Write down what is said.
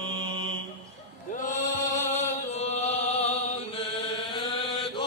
Da, Doamne,